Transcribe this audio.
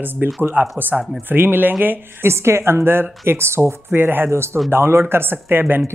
बिल्कुल आपको साथ में फ्री मिलेंगे। इसके अंदर एक सॉफ्टवेयर है दोस्तों, डाउनलोड कर सकते हैं BenQ।